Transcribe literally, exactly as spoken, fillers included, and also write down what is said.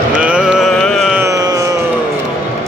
Boo!